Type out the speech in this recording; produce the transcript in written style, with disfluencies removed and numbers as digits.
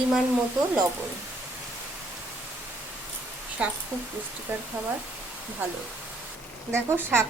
পরিমাণ মতো লবণ। শাক খুব পুষ্টিকর খাবার, ভালো। দেখো শাক।